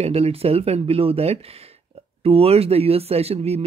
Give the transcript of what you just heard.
Candle itself, and below that towards the US session we